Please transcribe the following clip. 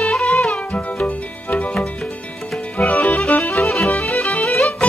(no speech)